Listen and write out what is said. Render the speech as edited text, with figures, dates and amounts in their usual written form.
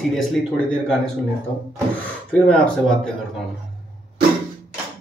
Seriously थोड़ी देर गाने सुन लेता हूँ, फिर मैं आपसे बातें करता हूँ।